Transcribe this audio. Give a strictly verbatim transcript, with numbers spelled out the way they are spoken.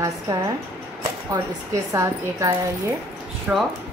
Glass का है और इसके साथ एक आया ये स्ट्रॉ।